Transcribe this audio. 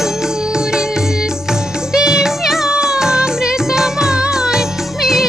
ദിവ്യാമൃതമായി.